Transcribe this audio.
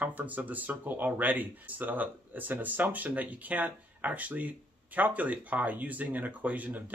Circumference of the circle already. It's an assumption that you can't actually calculate pi using an equation of